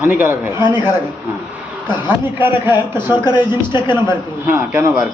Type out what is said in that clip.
হানিকারক है। হানিকারক। হ্যাঁ। তা হানিকারক হ্যাঁ, তো সরকার এই জিনিসটা কেন বার করলো? হ্যাঁ, কেন বার?